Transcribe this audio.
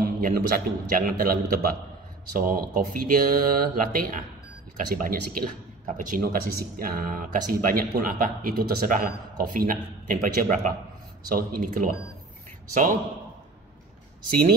Yang nombor satu, jangan terlalu tebal. So kopi dia latte, kasih banyak sikit lah. Cappuccino kasih banyak pun apa, itu terserah lah. Kopi nak temperature berapa. So ini keluar. So sini.